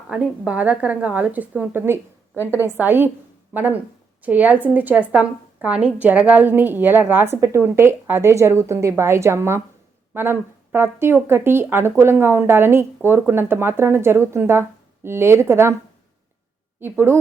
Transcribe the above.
అని బాధాకరంగా ఆలోచిస్తూ ఉంటుంది. వెంటనే సాయి, మనం చేయాల్సింది చేస్తాం, కానీ జరగాలని ఎలా రాసి పెట్టి ఉంటే అదే జరుగుతుంది బాయిజమ్మ. మనం ప్రతి ఒక్కటి అనుకూలంగా ఉండాలని కోరుకున్నంత మాత్రాన జరుగుతుందా? లేదు కదా. ఇప్పుడు.